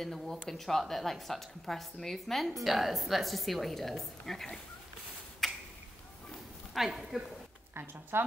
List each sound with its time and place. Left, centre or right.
0.0 s a woman's voice: centre
5.4 s a sound: centre
6.7 s a woman's voice: centre
7.7 s speech: right